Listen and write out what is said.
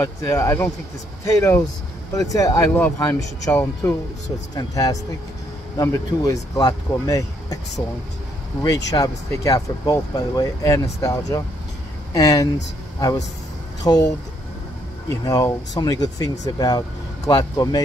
But I don't think there's potatoes. But it's I love Heimische Cholent too, so it's fantastic. Number two is Glatt Gourmet. Excellent. Great Shabbos takeout for both, by the way, and nostalgia. And I was told, you know, so many good things about Glatt Gourmet.